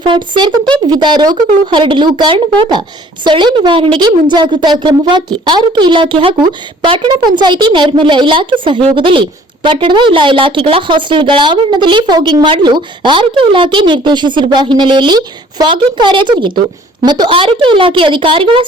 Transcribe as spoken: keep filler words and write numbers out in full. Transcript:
Typhoid ಸೇರಿದಂತೆ ವಿವಿಧ ರೋಗಗಳು ಹರಡಲು ಕಾರಣವಾದ ಸೊಳ್ಳೆ ನಿವಾರಣೆಗೆ ಮುಂಜಾಗ್ರತಾ ಕ್ರಮವಾಗಿ ಆರೋಗ್ಯ ಇಲಾಖೆ ಹಾಗೂ ಪಟ್ಟಣ ಪಂಚಾಯಿತಿ ನೈರ್ಮಲ್ಯ ಇಲಾಖೆ ಸಹಯೋಗದಲ್ಲಿ ಪಟ್ಟಣದ ಎಲ್ಲಾ ಇಲಾಖೆಗಳ ಹಾಸ್ಟೆಲ್ಗಳ ಆವರಣದಲ್ಲಿ ಫಾಗಿಂಗ್ ಮಾಡಲು ಆರೋಗ್ಯ ಇಲಾಖೆ ನಿರ್ದೇಶಿಸಿರುವ ಹಿನ್ನೆಲೆಯಲ್ಲಿ ಫಾಗಿಂಗ್ ಕಾರ್ಯ ಜರುಗಿತು ಮತ್ತು ಆರೋಗ್ಯ ಇಲಾಖೆ ಅಧಿಕಾರಿಗಳ.